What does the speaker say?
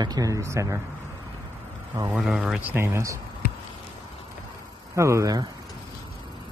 Community Center, or whatever its name is. Hello there.